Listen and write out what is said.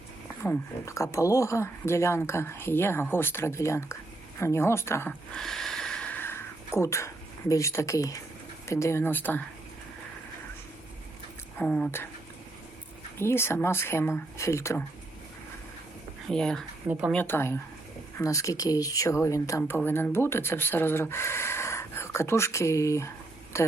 Ну, така полога ділянка, є гостра ділянка. Ну, не гостра, а кут більш такий під 90. От. І сама схема фільтру. Я не пам'ятаю, наскільки і чого він там повинен бути. Це все катушки.